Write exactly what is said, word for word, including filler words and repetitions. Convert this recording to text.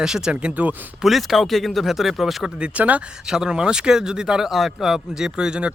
এসেছেন, কিন্তু পুলিশ কাউকে কিন্তু ভেতরে প্রবেশ করতে দিচ্ছে না। সাধারণ মানুষকে যদি তার আহ, আহ, যে প্রয়োজনীয়।